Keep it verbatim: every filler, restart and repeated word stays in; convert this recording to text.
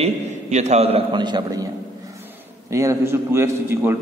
યથાવત રાખવાની છે આપણે અહીંયા. અહીંયા લખીશું two x is equal.